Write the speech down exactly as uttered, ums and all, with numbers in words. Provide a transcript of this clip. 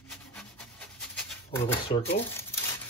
A little circle.